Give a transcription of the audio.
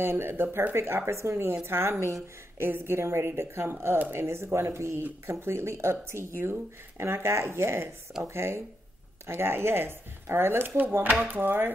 And the perfect opportunity and timing is getting ready to come up, and it's going to be completely up to you. And I got yes, okay? I got yes. All right, let's put one more card.